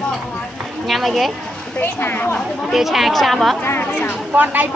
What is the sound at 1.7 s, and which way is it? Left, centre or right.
Speech, left.